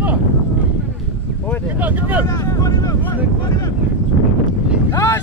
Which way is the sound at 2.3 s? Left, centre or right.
Left.